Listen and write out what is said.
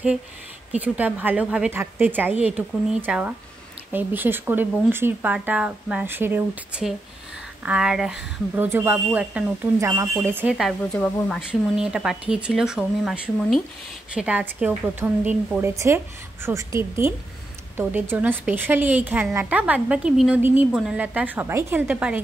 কিছুটা ভালোভাবে থাকতে চাই, এটুকুনি চাওয়া। এই বিশেষ করে বংশীর পাটা সেরে উঠছে। আর ব্রজবাবু একটা নতুন জামা পরেছে, তার ব্রজবাবুর মাসিমণি এটা পাঠিয়েছিল, সৌমি মাসিমণি, সেটা আজকেও প্রথম দিন পরেছে, ষষ্ঠীর দিন। তো ওদের জন্য স্পেশালি এই খেলনাটা, বাদবাকি বিনোদিনী, বনলতা সবাই খেলতে পারে।